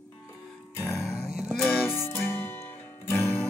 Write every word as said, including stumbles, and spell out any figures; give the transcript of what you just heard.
Now you left me, now.